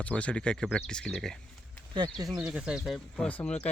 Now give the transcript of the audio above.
वाचवायसाठी काय काय प्रॅक्टिस केली आहे काय? प्रॅक्टिस म्हणजे कसं आहे साहेब, पावसामुळे काय.